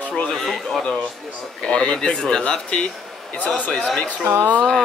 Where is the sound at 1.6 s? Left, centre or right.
Left.